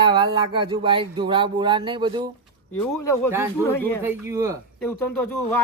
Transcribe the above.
વાર લાગે હજુ બાઈક ધોળા બોળા નહીં બધું. એવું એટલે દૂર ત્યાં દૂર દૂર થઈ ગયું હે. એ ઉતરણ તો હજુ.